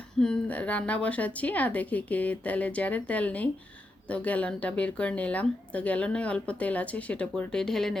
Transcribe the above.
রান্না বসাচ্ছি আর দেখি কি তেলে জারে তেল নেই, তো গ্যালনটা বের করে নিলাম। তো গ্যালনে অল্প তেল আছে, সেটা পুরোটাই ঢেলে নেব।